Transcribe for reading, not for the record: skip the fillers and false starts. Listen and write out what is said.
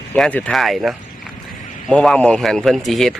งานสุดท้ายเนาะ บ่ว่าหม่องหั้นเพิ่นสิเฮ็ด